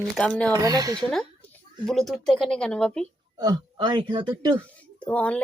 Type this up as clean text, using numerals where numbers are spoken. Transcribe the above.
কামনে হবে না কিছু না। ব্লুটুথ এখানে কেন বাপি? আর এখানে তো একটু। তো অনলাইন।